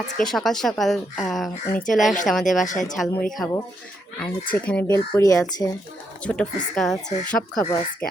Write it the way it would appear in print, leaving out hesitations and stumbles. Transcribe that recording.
আজকে সকাল সকাল উনি চলে আসছে আমাদের বাসায়, ঝালমুড়ি খাবো। আর হচ্ছে এখানে বেলপুরি আছে, ছোট ফুচকা আছে, সব খাবো আজকে।